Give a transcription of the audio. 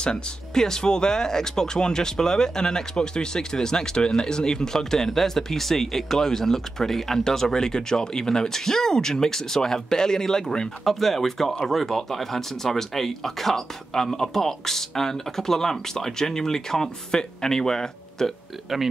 Sense. PS4 there, Xbox One just below it, and an Xbox 360 that's next to it and that isn't even plugged in. There's the PC. It glows and looks pretty and does a really good job, even though it's huge and makes it so I have barely any legroom. Up there we've got a robot that I've had since I was 8, a cup, a box, and a couple of lamps that I genuinely can't fit anywhere that, I mean,